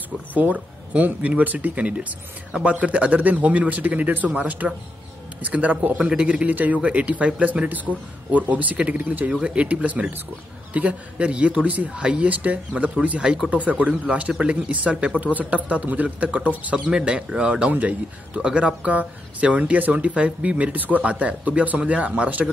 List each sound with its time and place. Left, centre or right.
0.3 s speech: right
5.9 s a man's voice: centre
6.2 s speech: right
9.4 s speech: right